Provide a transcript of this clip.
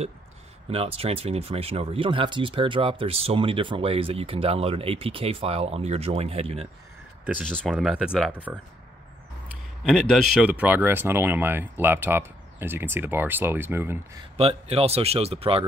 And now it's transferring the information over. You don't have to use PairDrop. There's so many different ways that you can download an APK file onto your Joying head unit. This is just one of the methods that I prefer. And it does show the progress, not only on my laptop, as you can see the bar slowly is moving, but it also shows the progress.